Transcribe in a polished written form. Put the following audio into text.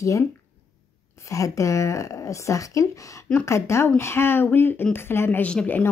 مزيان في هاد ال cercle، نقادها ونحاول ندخلها مع الجنب لأنه.